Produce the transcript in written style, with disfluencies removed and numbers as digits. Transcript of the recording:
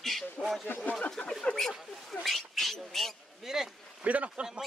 ប៊ីទៅនោះ។